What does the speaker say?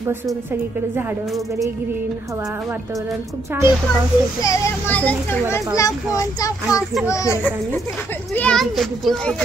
बसून सगळीकडे झाडं वगैरे, ग्रीन हवा, वातावरण खूप छान होतं पावसाचं. असं नाही का वडापाव खावा आणि फिरत फिरत आणि घरी कधी पोहोचतो.